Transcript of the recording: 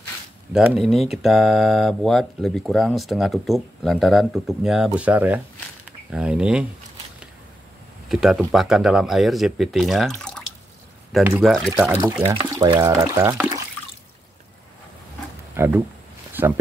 Dan ini kita buat lebih kurang setengah tutup lantaran tutupnya besar ya. Nah, ini kita tumpahkan dalam air ZPT-nya dan juga kita aduk ya supaya rata. Aduk sampai